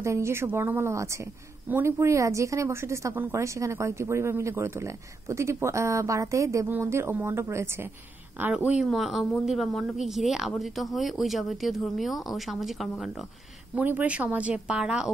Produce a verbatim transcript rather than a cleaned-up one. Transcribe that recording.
নিজস্ব বর্ণমালাও আছে। মণিপুরীরা যেখানে বসতি স্থাপন করে সেখানে কয়েকটি পরিবার মিলে গড়ে তোলে। প্রতিটি পাড়াতে দেবমন্দির ও মণ্ডপ রয়েছে। আর ওই মন্দির বা মণ্ডপকে ঘিরে আবর্তিত হয় ওই যাবতীয় ধর্মীয় ও সামাজিক কর্মকাণ্ড। মণিপুরের সমাজে পাড়া ও।